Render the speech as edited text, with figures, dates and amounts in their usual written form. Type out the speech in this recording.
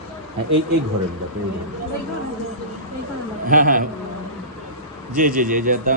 হ্যাঁ, এই ঘরের দেখো, এই ঘরে। হ্যাঁ হ্যাঁ, জি জি জি, যে।